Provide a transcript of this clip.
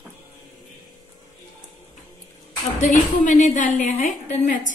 अब दही को मैंने डाल लिया है। मटन में अच्छे।